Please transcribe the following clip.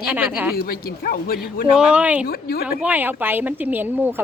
ขนาดค่ะ ถือไปกินข้าวเพิ่นอยู่พุ่น โอ้ย หยุดหยุด เอาบ่อยเอาไปมันสิเหม็นหมู่เขา